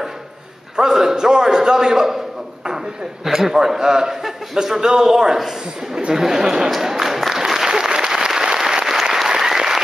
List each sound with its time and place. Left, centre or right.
0.7 s a man's voice: centre
3.3 s a man's voice: centre
6.8 s applause: centre